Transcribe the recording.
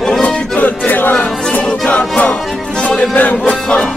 On occupe le terrain sur nos calepins, toujours les mêmes refrains.